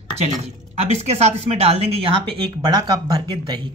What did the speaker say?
चलिए जी, अब इसके साथ इसमें डाल देंगे यहाँ पे एक बड़ा कप भर के दही।